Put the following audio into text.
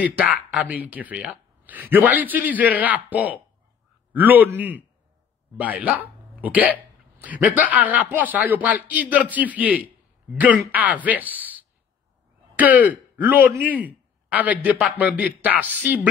D'État américain fait. Yo pral utiliser rapport l'ONU bay là, OK? Maintenant, à rapport ça, yo pral identifier gang à veste que l'ONU avec département d'État cible.